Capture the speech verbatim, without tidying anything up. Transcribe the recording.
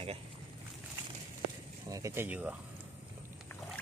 Ngay cái trái dừa.